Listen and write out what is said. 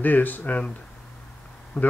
This and the